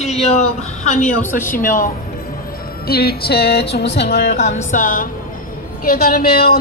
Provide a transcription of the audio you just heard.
실력 한이 없으시며 일체 중생을 감사 깨달음의.